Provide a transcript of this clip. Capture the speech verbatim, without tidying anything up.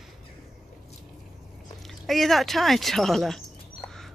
Are you that tired, Tarla?